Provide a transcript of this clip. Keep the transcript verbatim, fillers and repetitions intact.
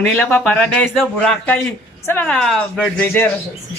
Manila pa, Paradise daw, Boracay. Sa mga bird breeder.